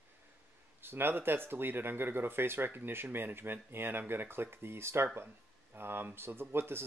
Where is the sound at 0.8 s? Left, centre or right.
Right.